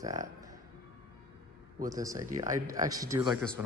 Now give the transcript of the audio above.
That with this idea. I actually do like this one.